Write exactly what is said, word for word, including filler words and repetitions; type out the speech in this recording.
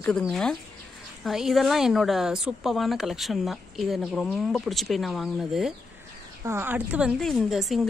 இருக்குதுங்க. இதெல்லாம் என்னோட சூப்பரான கலெக்ஷன் தான். இது எனக்கு ரொம்ப பிடிச்சி போய் நான் வாங்கினது. அடுத்து வந்து இந்த சிங்கிள்.